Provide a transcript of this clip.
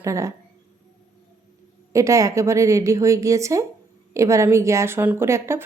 আপনারা। এটা একেবারে রেডি হয়ে গিয়েছে। এবার আমি গ্যাস অন করে একটা